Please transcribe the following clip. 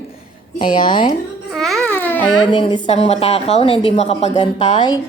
Ayan. Ayan yung isang matakaw na hindi makapag-antay.